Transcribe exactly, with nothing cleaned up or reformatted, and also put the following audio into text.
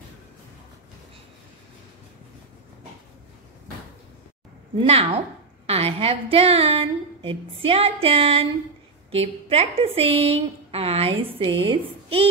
Now I have done. It's your turn. Keep practicing. I says E.